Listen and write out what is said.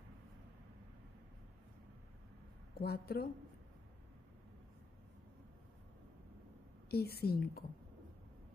4 y 5.